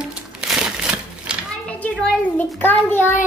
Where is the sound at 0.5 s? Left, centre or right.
Centre.